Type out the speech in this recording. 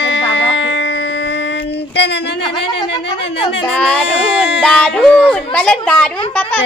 দারুণ দারুণ, বলে দারুণ পাপা।